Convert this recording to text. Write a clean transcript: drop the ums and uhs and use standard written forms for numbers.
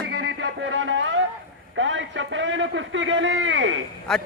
गेली त्या पोरानं, काय चपळाईनं कुस्ती गेली.